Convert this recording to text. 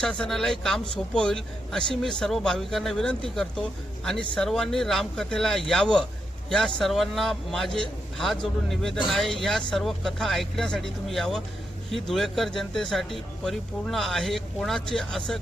प्रशासनालाही काम सोपं होईल अशी मी सर्व भाविकांना विनंती करतो आणि सर्वांनी रामकथेला यावं या सर्वांना माझे हात जोडून निवेदन आहे. या सर्व कथा ऐकण्यासाठी तुम्ही यावं. ही धुळेकर जनतेसाठी परिपूर्ण आहे. कोणाचे असं.